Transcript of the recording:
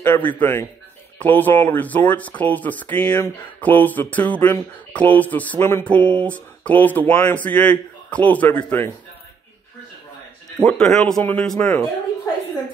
Everything. Close all the resorts, close the skiing, close the tubing, close the swimming pools, close the YMCA, close everything. What the hell is on the news now? Italy places in